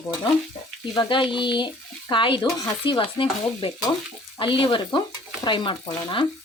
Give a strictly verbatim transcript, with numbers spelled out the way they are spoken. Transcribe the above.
ಇವಾಗ ಈ ಕಾಯ್ದು ಹಸಿ ವಾಸನೆ ಹೋಗಬೇಕು, ಅಲ್ಲಿವರೆಗೂ ಫ್ರೈ ಮಾಡ್ಕೊಳ್ಳೋಣ.